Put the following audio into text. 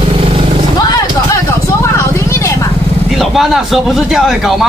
什么二狗二狗，说话好听一点嘛。你老爸那时候不是叫二狗吗？